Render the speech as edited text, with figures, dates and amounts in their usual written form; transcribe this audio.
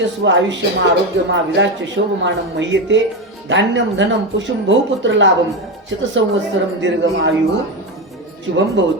आयुष्यमा आरोग्यमा विराश्च शोभमानम मह्यते धान्यम धनम पशुम बहुपुत्र लाभम शतसंवत्सरम दीर्घम आयु शुभम भवतु.